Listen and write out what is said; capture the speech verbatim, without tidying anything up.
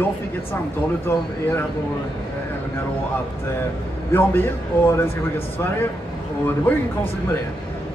Jag fick ett samtal utav er här på Elmia då att eh, vi har en bil och den ska skickas till Sverige och det var ju inget konstigt med det.